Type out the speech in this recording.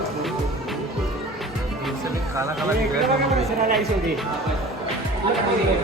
दूर से भी काला काला दिख रहा है।